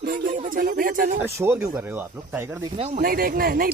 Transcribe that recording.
भैया चलो, भैया चलो। अरे शोर क्यों कर रहे हो आप लोग? टाइगर देखने आओ? नहीं देखना है, नहीं।